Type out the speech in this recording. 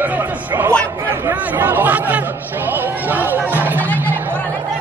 Wakker! Ja, wakker!